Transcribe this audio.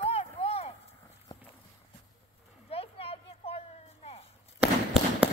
Run, run. Jason, I get farther than that.